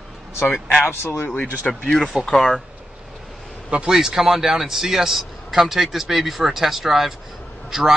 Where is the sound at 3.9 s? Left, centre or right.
Centre.